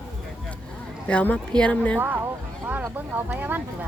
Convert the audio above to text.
ไปเอามาเพียน้ำแน่ เอาเราเบิ่งเอาไปเอามันสิ